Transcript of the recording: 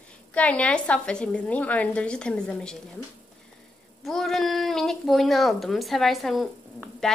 Garnier Saf ve Temiz Neem Arındırıcı Temizleme Jeli. Bu ürünün minik boyunu aldım. Seversem.